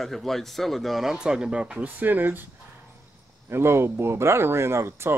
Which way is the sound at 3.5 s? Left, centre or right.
Right.